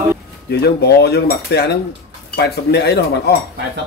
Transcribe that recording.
យើងបយើងមកផ្ទះហ្នឹង80នាក់អីនោះបានអស់។